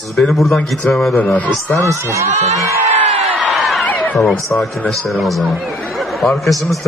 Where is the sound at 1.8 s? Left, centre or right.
Right.